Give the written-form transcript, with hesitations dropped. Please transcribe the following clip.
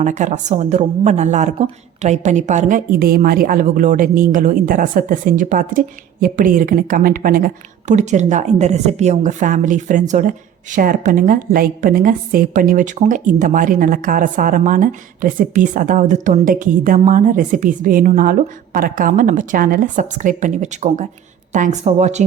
மணக்க ரசம் வந்து ரொம்ப நல்லாயிருக்கும். ட்ரை பண்ணி பாருங்கள். இதே மாதிரி அளவுகளோடு நீங்களும் இந்த ரசத்தை செஞ்சு பார்த்துட்டு எப்படி இருக்குன்னு கமெண்ட் பண்ணுங்கள். பிடிச்சிருந்தா இந்த ரெசிபியை உங்கள் ஃபேமிலி ஃப்ரெண்ட்ஸோட ஷேர் பண்ணுங்கள், லைக் பண்ணுங்கள், சேவ் பண்ணி வச்சுக்கோங்க. இந்த மாதிரி நல்ல காரசாரமான ரெசிபீஸ், அதாவது தொண்டைக்கு இதமான ரெசிபீஸ் வேணும்னாலும் மறக்காமல் நம்ம சேனலை சப்ஸ்கிரைப் பண்ணி வச்சுக்கோங்க. Thanks for வாட்சிங்.